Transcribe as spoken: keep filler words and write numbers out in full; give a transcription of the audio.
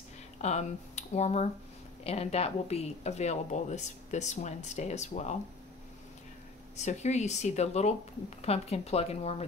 um, warmer, and that will be available this, this Wednesday as well. So here you see the little pumpkin plug-in warmer.